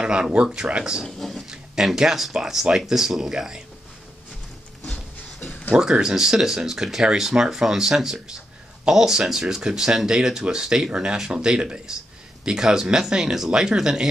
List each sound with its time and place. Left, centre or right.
0.0 s speech: right
1.0 s speech: centre
1.5 s speech: centre
4.8 s a sound: centre
5.8 s speech: centre